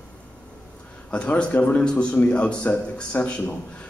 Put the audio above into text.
Aadhaar's governance was from the outset exceptional.